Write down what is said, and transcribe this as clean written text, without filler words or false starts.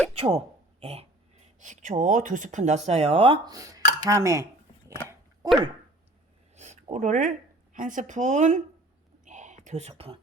식초, 예, 식초 2스푼 넣었어요. 다음에 꿀을 1스푼, 2스푼.